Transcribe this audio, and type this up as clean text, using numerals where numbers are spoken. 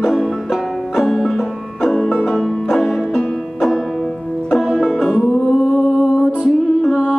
Go to